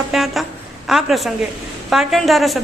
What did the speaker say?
આપ્યા હતા. આ પ્રસંગે પાટણ ધારાસભ્ય.